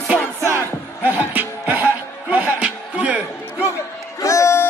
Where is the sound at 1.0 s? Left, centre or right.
Right.